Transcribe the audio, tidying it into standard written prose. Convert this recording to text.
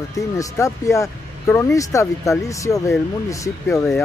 Martínez Tapia, cronista vitalicio del municipio de